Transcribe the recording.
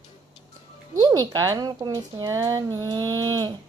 Gini kan kumisnya nih.